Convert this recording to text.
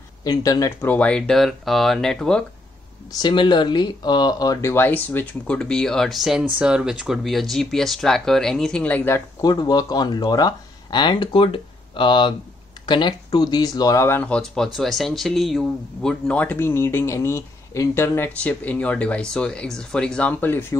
internet provider network. Similarly, a device which could be a sensor, which could be a GPS tracker, anything like that could work on LoRa and could connect to these LoRaWAN hotspots. So essentially you would not be needing any internet chip in your device. So for example, if you